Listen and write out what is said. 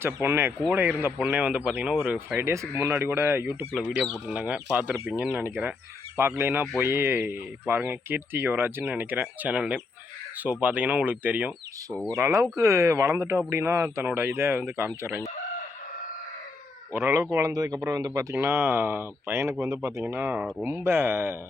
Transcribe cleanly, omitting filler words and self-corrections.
பொண்ணே கூட இருந்த பொண்ணே வந்து பார்த்திங்கன்னா ஒரு 5 டேஸுக்கு முன்னாடி கூட யூடியூப்பில் வீடியோ போட்டிருந்தாங்க, பார்த்துருப்பீங்கன்னு நினைக்கிறேன். பார்க்கலைன்னா போய் பாருங்கள், கீர்த்தி யுவராஜ்னு நினைக்கிறேன் channel name. So பார்த்தீங்கன்னா உங்களுக்கு தெரியும். ஸோ ஓரளவுக்கு வளர்ந்துட்டோம் அப்படின்னா தன்னோட இதை வந்து காமிச்சிட்றேங்க. ஓரளவுக்கு வளர்ந்ததுக்கப்புறம் வந்து பார்த்திங்கன்னா பையனுக்கு வந்து பார்த்திங்கன்னா ரொம்ப.